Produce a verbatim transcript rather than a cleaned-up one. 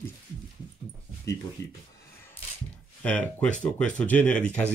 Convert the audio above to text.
Tipo, tipo. Eh, questo, questo genere di casi.